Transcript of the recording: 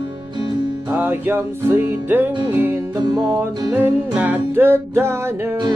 I am sitting in the morning at the diner.